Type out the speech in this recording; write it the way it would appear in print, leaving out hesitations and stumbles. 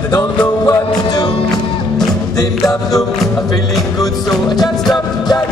They don't know what to do. Dim dam dum, I'm feeling good, so I can't stop.